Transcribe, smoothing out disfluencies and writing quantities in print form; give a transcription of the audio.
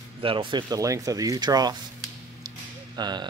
That'll fit the length of the U-trough.